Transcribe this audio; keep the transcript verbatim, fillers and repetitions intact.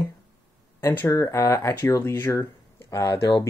Enter uh, at your leisure. Uh, there will be